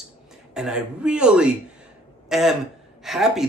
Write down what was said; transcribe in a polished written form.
And I really am happy.